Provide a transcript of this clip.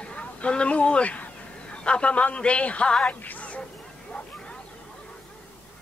On the moor, up among they hags.